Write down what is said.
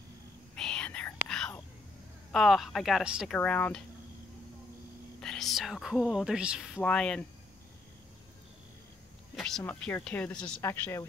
Man, they're out. Oh, I gotta stick around. That is so cool. They're just flying. There's some up here too. This is actually, I